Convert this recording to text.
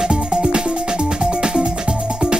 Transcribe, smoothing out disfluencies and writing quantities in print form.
(no speech)